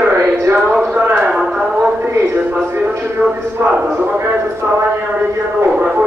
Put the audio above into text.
Индиана вторая, Монтана третья, Спасвинов четвертый, Спарта. Замыкает отставание в легенду. Проходит.